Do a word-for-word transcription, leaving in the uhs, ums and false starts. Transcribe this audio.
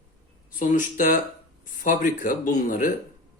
Sonuçta fabrika bunları